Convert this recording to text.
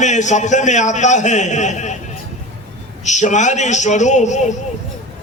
में सपने में आता है समाधि स्वरूप।